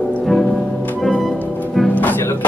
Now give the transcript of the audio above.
Sielo.